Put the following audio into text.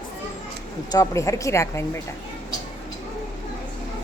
ચોપડી હરખી રાખવાની બેટા.